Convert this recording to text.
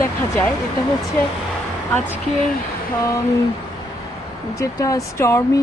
দেখা যায়। এটা হচ্ছে আজকে যেটা স্টর্মি।